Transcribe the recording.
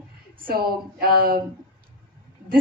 So.